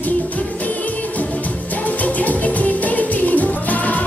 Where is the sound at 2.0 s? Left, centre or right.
Left.